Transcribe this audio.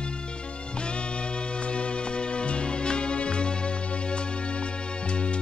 (no speech)